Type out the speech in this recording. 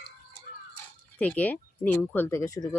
থেকে নিমখোল থেকে শুরু করে।